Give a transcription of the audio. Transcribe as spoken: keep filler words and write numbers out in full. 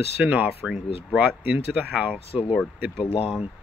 The sin offering was brought into the house of the Lord. It belonged